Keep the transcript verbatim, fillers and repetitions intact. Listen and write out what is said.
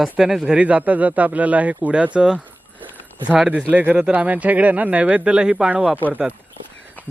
रस्त्यानेच घरी जाता जाता आपल्याला हे कुड्याचं झाड दिसलंय. खरं तर आम्ही इकडे ना नैवेद्याला ही पानं वापरतात.